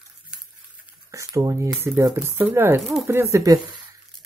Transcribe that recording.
Что они из себя представляют. Ну, в принципе,